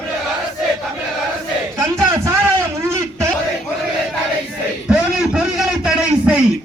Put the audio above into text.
கஞ்சா சாராயம் உள்ளிட்ட போதை பொருள்களை தடை செய்.